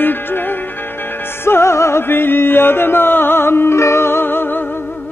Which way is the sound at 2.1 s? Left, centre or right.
Left.